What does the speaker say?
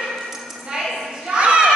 Nice job.